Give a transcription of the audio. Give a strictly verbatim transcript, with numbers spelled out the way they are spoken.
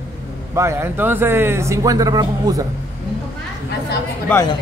Vaya, entonces cincuenta era para la pupusa. Vaya.